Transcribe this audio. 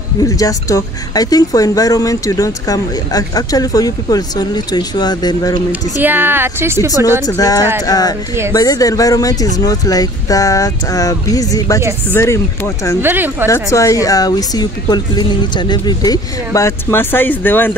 We'll just talk. I think for environment, you don't come. Actually, for you people, it's only to ensure the environment is clean. Yeah, at least people It's not don't that litter around, yes. But then the environment is not like that busy, but it's very important. Very important. That's why we see you people cleaning each and every day. But Masai is the one.